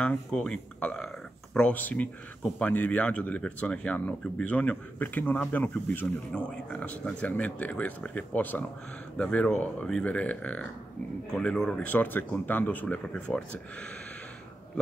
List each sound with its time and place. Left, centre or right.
0.3 s speech: centre
11.3 s speech: centre
11.8 s speech: left